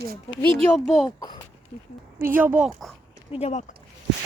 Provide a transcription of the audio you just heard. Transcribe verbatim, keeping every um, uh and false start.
Video bok. Video bok. Video bok.